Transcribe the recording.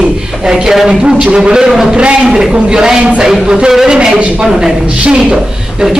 Che erano i Pucci, che volevano prendere con violenza il potere dei Medici, poi non è riuscito, perché